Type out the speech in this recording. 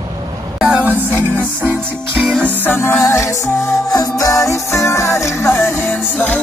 I was in the same tequila sunrise. Her body fit right in my hands.